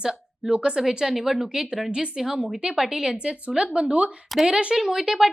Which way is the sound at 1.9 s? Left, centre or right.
Right.